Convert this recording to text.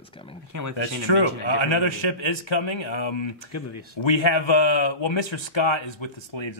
Is coming. I can't wait for Shane to That's true. mention a different movie. Another ship is coming. Good movies. We have, well, Mr. Scott is with the slaves.